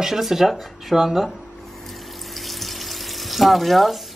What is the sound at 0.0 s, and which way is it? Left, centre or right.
Speech, centre.